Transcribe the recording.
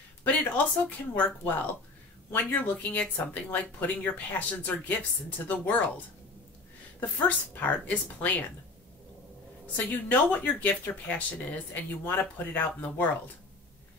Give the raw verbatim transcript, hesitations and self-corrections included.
But it also can work well when you're looking at something like putting your passions or gifts into the world. The first part is plan. So you know what your gift or passion is and you want to put it out in the world.